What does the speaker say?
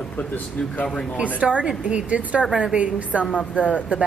Put this new covering on it. He did start renovating some of the